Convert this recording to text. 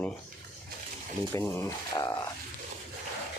นี่ อันนี้เป็น